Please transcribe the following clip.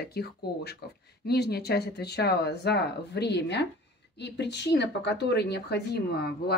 Таких колышков. Нижняя часть отвечала за время, и причина, по которой необходима была